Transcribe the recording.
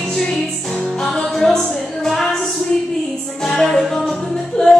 Treats. I'm a girl spitting rhymes and sweet beats, no matter if I'm up in the club.